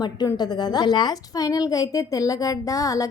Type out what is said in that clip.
మట్టి ఉంటది కదా. లాస్ట్ ఫైనల్ గా అయితే తెల్లగడ్డ అలాగే.